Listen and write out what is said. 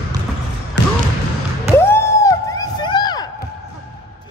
Ooh, did you see that?